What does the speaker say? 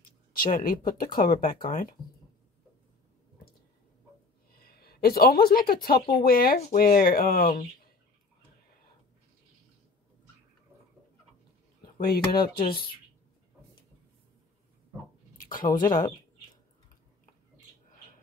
Gently put the cover back on. It's almost like a Tupperware where you're gonna just close it up.